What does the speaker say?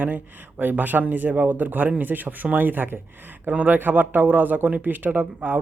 ওই বাসার নিচে বা ওদের ঘরের নিচে সবসময়ই থাকে, কারণ ওরা এই খাবারটা ওরা যখনই পৃষ্ঠাটা।